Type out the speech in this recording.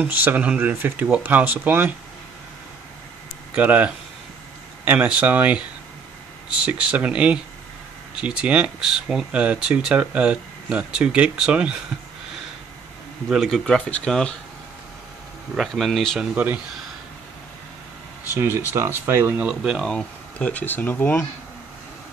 750 watt power supply. Got a MSI 670 GTX, 2 gig, sorry. Really good graphics card. Recommend these to anybody. As soon as it starts failing a little bit, I'll purchase another one.